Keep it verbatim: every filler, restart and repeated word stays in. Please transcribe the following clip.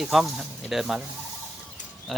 อีกห้องครับนี่เดินมาแล้ว